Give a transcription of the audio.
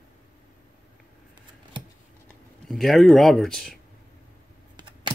Gary Roberts.